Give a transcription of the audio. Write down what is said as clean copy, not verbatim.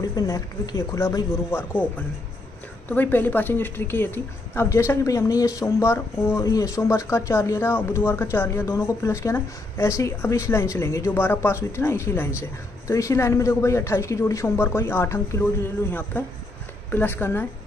पे next week ये खुला भाई गुरुवार को ओपन में। तो भाई पहली पासिंग हिस्ट्री की ये थी। अब जैसा कि भाई हमने ये सोमवार और ये सोमवार का 4 लिया था और बुधवार का 4 लिया, दोनों को प्लस किया ना, ऐसे ही अब इस लाइन से लेंगे जो 12 पास हुई थी ना इसी लाइन से। तो इसी लाइन में देखो भाई 28 की जोड़ी सोमवार को आई, 8 अंक की लोज ले लो, यहाँ पे प्लस करना है।